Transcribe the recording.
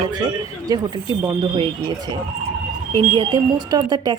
বলেছে যে হোটেলটি বন্ধ হয়ে গিয়েছে। ইন্ডিয়াতে most of the